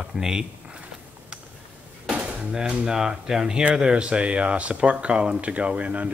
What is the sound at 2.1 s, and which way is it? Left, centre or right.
Dishes, right.